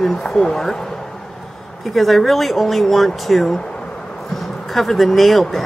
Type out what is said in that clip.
And 4, because I really only want to cover the nail bed.